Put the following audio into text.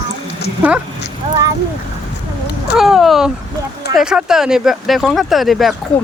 ฮะ โอ้ ได้คัตเตอร์นี่แบบได้ของคัตเตอร์นี่แบบคุ้ม